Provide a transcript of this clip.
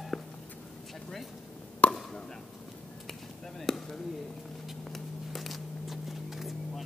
At break? No. 7-8. 78.